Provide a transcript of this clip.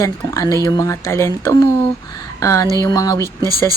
Kung ano yung mga talento mo, ano yung mga weaknesses.